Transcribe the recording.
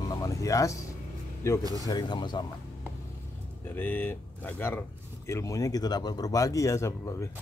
Tanaman hias. Yuk kita sharing sama-sama. Jadi agar ilmunya kita dapat berbagi ya sahabat Babe.